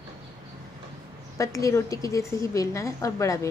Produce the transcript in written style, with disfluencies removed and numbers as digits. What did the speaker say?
पतली रोटी की जैसे ही बेलना है और बड़ा बेलना।